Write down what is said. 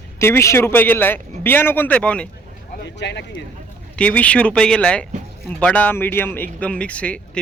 2300 रुपये गेला आहे. बियाणं कोणतं आहे पाहुणे? 2300 रुपये गेला आहे. बडा, मीडियम एकदम मिक्स आहे.